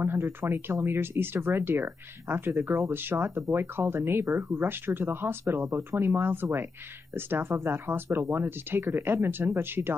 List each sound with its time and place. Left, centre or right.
0.0 s speech: right